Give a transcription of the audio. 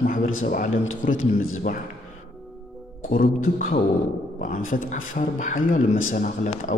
ማሕበረሰብ ዓለም ትኹረት ንምዝባዕ ቁሩብ ትካቦ ብኣንፈት ዓፋር ብሓያሎ መሰናኽላት ኣብ።